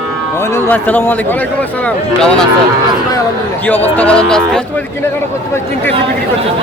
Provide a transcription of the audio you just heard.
মহিনুল ভাই, আসসালামু আলাইকুম। ওয়ালাইকুম আসসালাম। কেমন আছেন? আছি ভাই, আলহামদুলিল্লাহ। কি অবস্থা বলেন তো আজকে? কেনাকাটা করতে পারি, কিনতেছি, বিক্রি করতেছি।